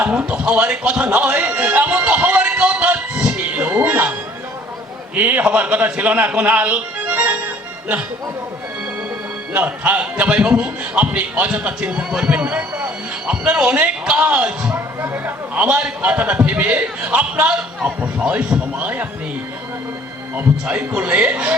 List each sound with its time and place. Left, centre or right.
0.0 s a man's voice: centre
5.1 s a man's voice: centre
9.5 s a man's voice: centre
20.3 s a man's voice: centre